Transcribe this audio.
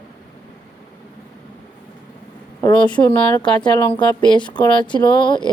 রসুন আর কাঁচা লঙ্কা পেস্ট করা ছিল।